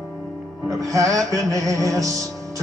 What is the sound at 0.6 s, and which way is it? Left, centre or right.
Music, right.